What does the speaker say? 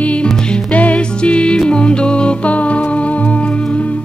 Deste mundo bom.